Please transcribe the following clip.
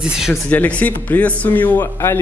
Здесь еще, кстати, Алексей, поприветствуем его.